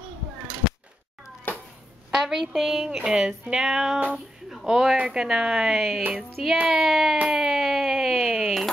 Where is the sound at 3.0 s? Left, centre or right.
Centre.